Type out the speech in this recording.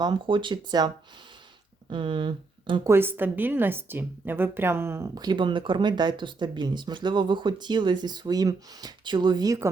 Вам хочеться якоїсь стабільності, ви прям хлібом не корми, дай ту стабільність. Можливо, ви хотіли зі своїм чоловіком.